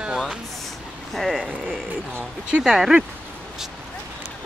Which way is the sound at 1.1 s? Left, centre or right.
Centre.